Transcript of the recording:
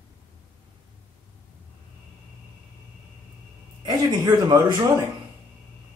As you can hear, the motor's running.